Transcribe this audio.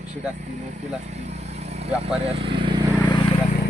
शिक्षक असतील, वकील असतील, व्यापारी असतील, असतील.